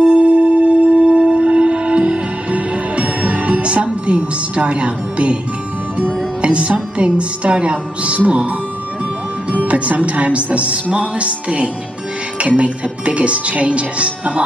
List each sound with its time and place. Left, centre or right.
0.0 s music: right
2.5 s music: right
6.4 s music: right
6.7 s speech: right
9.5 s speech: right